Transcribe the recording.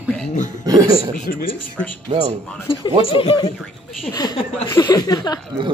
No. What's up?